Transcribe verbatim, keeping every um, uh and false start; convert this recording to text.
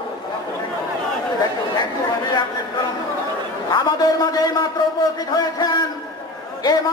আমাদের মাঝে মাত্র উপস্থিত হয়েছেন।